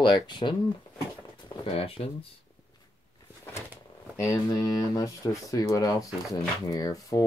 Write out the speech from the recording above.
Collection Fashions. And then let's just see what else is in here.